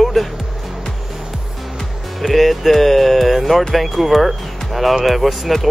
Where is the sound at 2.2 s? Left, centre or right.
Centre.